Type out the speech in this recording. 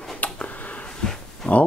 All